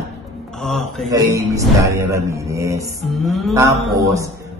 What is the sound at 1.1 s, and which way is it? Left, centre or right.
Speech, centre.